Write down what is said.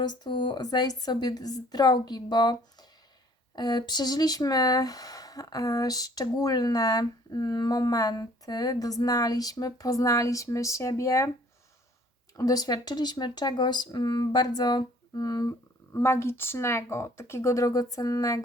Prostu zejść sobie z drogi, bo przeżyliśmy szczególne momenty, doznaliśmy, poznaliśmy siebie, doświadczyliśmy czegoś bardzo magicznego, takiego drogocennego.